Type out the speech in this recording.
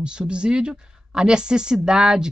Subsídio, a necessidade.